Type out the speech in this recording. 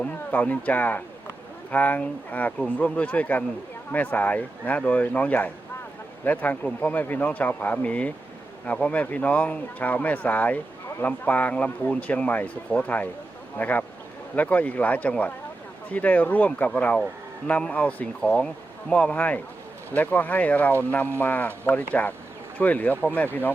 ผมเต่านินจา ทางกลุ่มร่วมด้วยช่วยกันแม่สายนะโดยน้องใหญ่ และทางกลุ่มพ่อแม่พี่น้องชาวผาหมี พ่อแม่พี่น้องชาวแม่สายลำปางลำพูนเชียงใหม่สุโขทัยนะครับ แล้วก็อีกหลายจังหวัดที่ได้ร่วมกับเรานำเอาสิ่งของมอบให้ และก็ให้เรานำมาบริจาคช่วยเหลือพ่อแม่พี่น้อง